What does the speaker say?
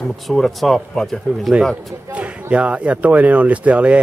Mutta suuret saappaat ja hyvin se täyttyy. Ja toinen onnistuja oli.